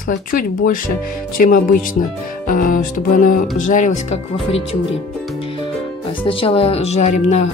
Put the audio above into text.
Чуть больше, чем обычно, чтобы оно жарилось как во фритюре. Сначала жарим на